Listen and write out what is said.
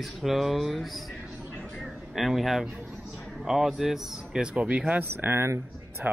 Clothes, and we have all this, que es cobijas and towels.